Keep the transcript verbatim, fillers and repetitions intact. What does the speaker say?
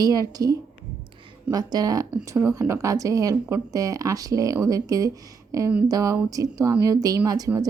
এই আর কি, বাচ্চারা ছোটোখাটো কাজে হেল্প করতে আসলে ওদেরকে দেওয়া উচিত। তো আমিও দিই মাঝে মাঝে।